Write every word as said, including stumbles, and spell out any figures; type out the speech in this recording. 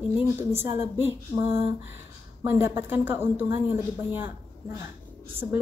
Ini untuk bisa lebih me mendapatkan keuntungan yang lebih banyak. Nah, sebelum